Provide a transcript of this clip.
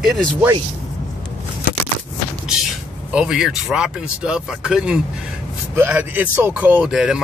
It is weight. Over here dropping stuff. I couldn't, but it's so cold that